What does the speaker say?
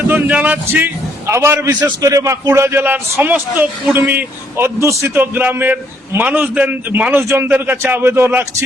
আবেদন জানাচ্ছি। আবার বিশেষ করে বাঁকুড়া জেলার সমস্ত কুড়মি অধ্যুষিত গ্রামের মানুষজনদের কাছে আবেদন রাখছি।